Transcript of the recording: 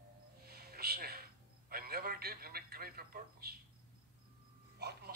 You see, I never gave him a greater purpose. What must